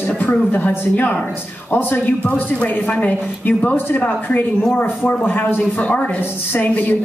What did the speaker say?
Approved the Hudson Yards. Also, you boasted, wait, if I may, you boasted about creating more affordable housing for artists, saying that you